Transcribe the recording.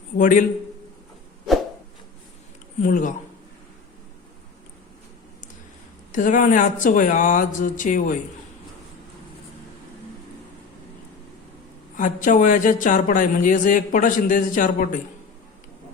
वडील मुलगा. त्याचं काय म्हणे? आजचं वय, आजचे वय आजच्या वयाच्या 4 पट आहे. म्हणजे याचं एक पट असेल, त्याचं 4 पट आहे.